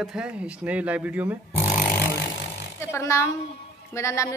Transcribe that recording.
है इस नए लाइव वीडियो में। प्रणाम, मेरा नाम।